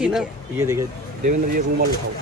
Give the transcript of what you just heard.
ना, ये देखिए देवेंद्र, ये रूमाल उठाओ।